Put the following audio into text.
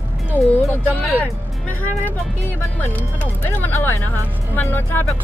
หนูจำไม่ได้ไม่ให้ป๊อกกี้มันเหมือนขนมเอ้ยแต่มันอร่อยนะคะ มันรสชาติแบบ